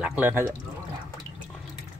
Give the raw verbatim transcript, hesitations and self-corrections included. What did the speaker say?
Lặt lên thử.